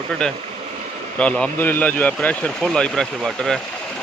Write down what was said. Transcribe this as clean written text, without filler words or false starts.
है और अल्हम्दुलिल्लाह जो है pressure full high pressure water है।